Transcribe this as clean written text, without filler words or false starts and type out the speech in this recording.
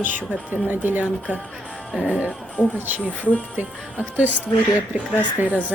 Вирощувати на ділянках овочі і фрукти, а хтось створює прекрасний.